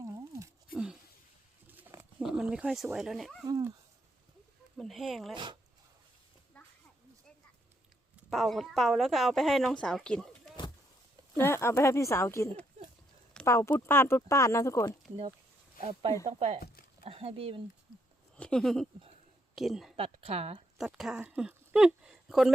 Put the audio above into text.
เนี่ยมันไม่ค่อยสวยแล้วเนี่ย มันแห้งแล้ว เป่าเป่าแล้วก็เอาไปให้น้องสาวกินนะเอาไปให้พี่สาวกิน เป่าปุดปาดปุดปาดนะทุกคน เดี๋ยวเอาไปต้องไปให้บี้มัน กิน ตัดขา ตัดขา คน